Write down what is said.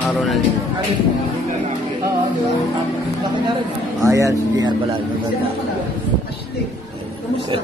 Araw ng linggo. Oo, di ba? Laki na rin. Ayan, si JR pala. Ashley, kumusta?